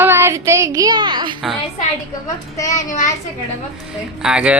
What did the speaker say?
मारते घ्या. हा. नाही, साडी बघतोय आणि माझ्याकडे बघतोय. अगं.